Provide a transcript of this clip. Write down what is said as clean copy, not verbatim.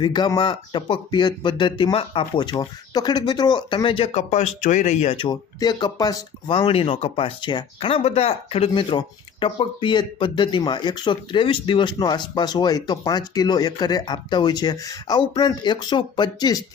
વીઘામાં ટપક પિયત પદ્ધતિમાં આપો છો? તો ખેડૂત મિત્રો, તમે જે કપાસ જોઈ રહ્યા છો તે કપાસ વાવણીનો કપાસ છે. ઘણા બધા ખેડૂત મિત્રો ટપક પિયત પદ્ધતિમાં 123 દિવસનો આસપાસ હોય તો 5 કિલો એકરે આપતા હોય છે. આ ઉપરાંત 125.